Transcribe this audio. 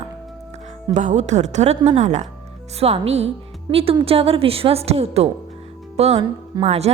भाऊ थरथरत म्हणाला, स्वामी, मी तुमच्यावर विश्वास ठेवतो, पण माझ्या